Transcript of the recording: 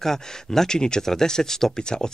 Načini 40 stopica od.